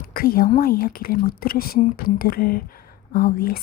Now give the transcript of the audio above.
그 영화 이야기를 못 들으신 분들을 위해서.